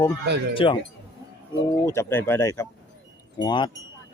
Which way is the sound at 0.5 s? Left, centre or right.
Left.